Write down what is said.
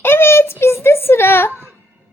Evet, bizde sıra.